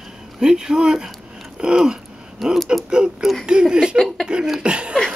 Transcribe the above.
Reach for it. Oh, oh, oh, oh, oh goodness, oh goodness.